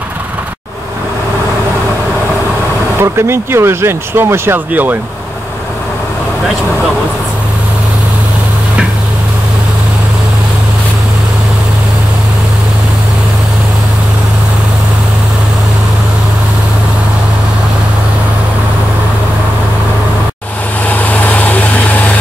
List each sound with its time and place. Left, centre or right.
3.0 s speech: right
20.9 s vehicle: left